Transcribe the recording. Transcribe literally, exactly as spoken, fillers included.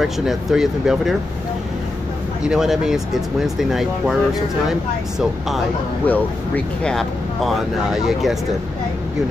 At thirtieth and Belvedere. You know what that means? It's Wednesday night choir rehearsal time, so I will recap on, uh, you guessed it, you know.